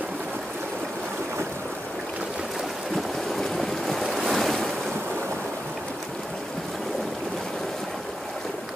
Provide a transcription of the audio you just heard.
(no speech)